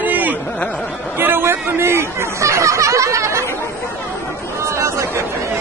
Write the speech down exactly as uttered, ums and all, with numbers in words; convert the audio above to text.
Get away from me! Smells like a